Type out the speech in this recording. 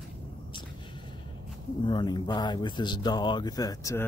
Running by with his dog that